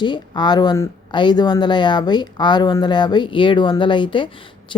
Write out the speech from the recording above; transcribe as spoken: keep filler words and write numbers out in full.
ఆరు వం ఐదు వందల యాభై, ఆరు వందల యాభై, ఏడు వందలు అయితే.